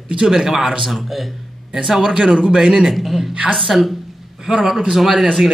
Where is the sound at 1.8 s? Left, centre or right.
Right.